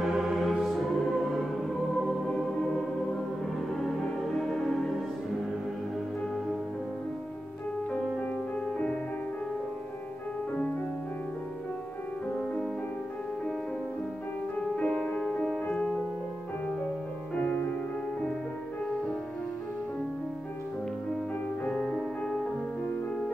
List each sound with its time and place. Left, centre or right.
0.0 s music: centre
2.2 s music: centre
4.4 s music: centre
14.8 s music: centre
21.7 s music: centre